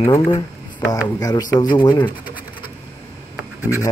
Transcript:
Number 5. We got ourselves a winner. We